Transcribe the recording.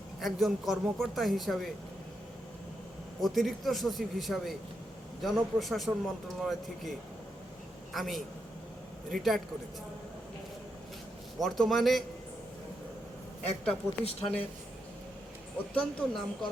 একজন কর্মকর্তা হিসাবে, অতিরিক্ত সচিব হিসাবে জনপ্রশাসন মন্ত্রণালয় থেকে আমি রিটায়ার্ড করেছি। বর্তমানে একটা প্রতিষ্ঠানের অত্যন্ত নামকরা।